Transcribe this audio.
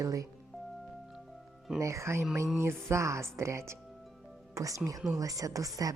Нехай мені заздрять, посміхнулася до себе.